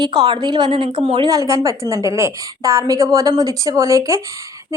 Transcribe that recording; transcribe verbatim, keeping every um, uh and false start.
ഈ കോടതിയിൽ വന്ന് നിങ്ങൾക്ക് മൊഴി നൽകാൻ പറ്റുന്നുണ്ടല്ലേ? ധാർമ്മിക ബോധം ഉദിച്ച പോലെയൊക്കെ.